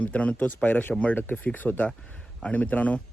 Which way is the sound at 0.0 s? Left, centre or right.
Left.